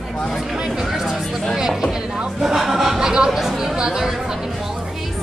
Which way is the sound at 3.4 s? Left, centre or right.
Centre.